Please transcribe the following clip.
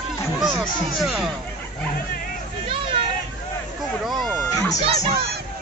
够不着。